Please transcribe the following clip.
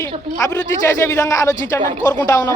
అభివృద్ధి చేసే విధంగా ఆలోచించండి అని కోరుకుంటా ఉన్నాం.